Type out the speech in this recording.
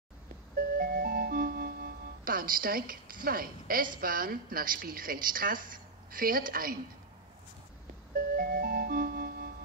Bahnsteig 2, S-Bahn nach Spielfeldstraße, fährt ein.